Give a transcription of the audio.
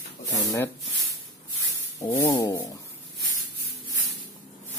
Delete. Oh.